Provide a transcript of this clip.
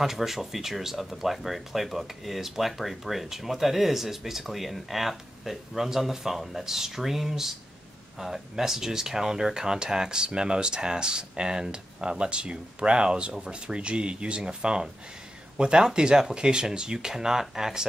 Controversial features of the BlackBerry Playbook is BlackBerry Bridge. And what that is, is basically an app that runs on the phone that streams messages, calendar, contacts, memos, tasks, and lets you browse over 3G using a phone. Without these applications, you cannot access